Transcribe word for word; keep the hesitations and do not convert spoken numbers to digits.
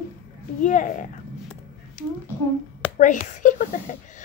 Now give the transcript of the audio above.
Yeah. Okay. Crazy. What the heck?